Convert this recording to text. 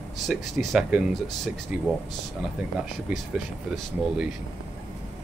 60 seconds at 60 watts, and I think that should be sufficient for this small lesion.